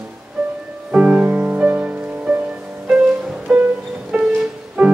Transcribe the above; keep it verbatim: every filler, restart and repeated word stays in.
(no speech)